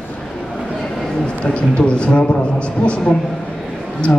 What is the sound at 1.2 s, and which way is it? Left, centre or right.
A man's voice, left.